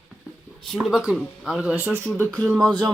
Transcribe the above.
Şimdi bakın arkadaşlar, şurada kırılmaz cam.